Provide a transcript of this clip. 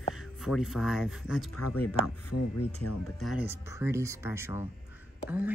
45. That's probably about full retail, but that is pretty special. Oh my